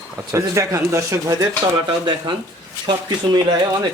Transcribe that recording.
আচ্ছা। এই যে দেখান দর্শক ভাইদের তলাটাও দেখান, সবকিছু মিলায় অনেক।